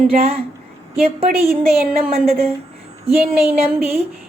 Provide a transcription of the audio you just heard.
என்றா? எப்படி இந்த எண்ணம் வந்தது? என்னை நம்பி